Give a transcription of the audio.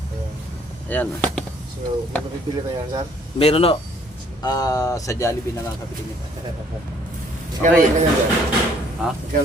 Ayan. Ayan. So, may mapipili tayo, sir? Meron no. Sa Jollibee na nga kapili niyo. Okay. Magkano yung ganyan, sir? Ha? Magkano?